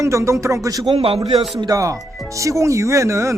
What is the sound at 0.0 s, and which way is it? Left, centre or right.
Speech, right.